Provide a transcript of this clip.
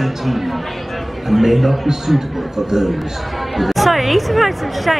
And may not be suitable for those. So I need to find some shade.